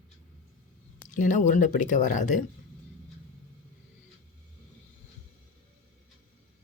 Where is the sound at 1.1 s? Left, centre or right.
Left.